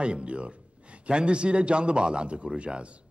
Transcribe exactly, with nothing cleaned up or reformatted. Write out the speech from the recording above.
Diyor. Kendisiyle canlı bağlantı kuracağız.